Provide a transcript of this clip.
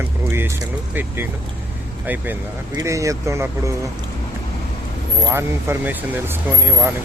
Prove చేసిండు, పెట్టిండు, అయిపోయిందా? వీడేం చేస్తుండు అప్పుడు? వాని ఇన్ఫర్మేషన్ తెలుసుకొని వాని.